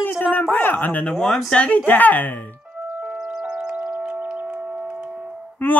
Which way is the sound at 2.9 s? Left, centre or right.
Right.